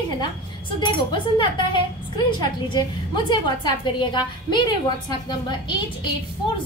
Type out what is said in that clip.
है ना। सो देखो, पसंद आता है स्क्रीनशॉट लीजिए, मुझे व्हाट्सएप करिएगा। मेरे व्हाट्सएप नंबर 8840।